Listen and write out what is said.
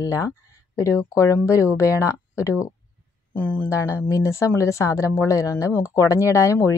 ഒരു കുഴമ്പ് രൂപേണ ഒരു എന്താണ് മിനുസമുള്ളൊരു സാധനം പോലെ വരുന്നുണ്ട്. നമുക്ക് കുടഞ്ഞിടാനും.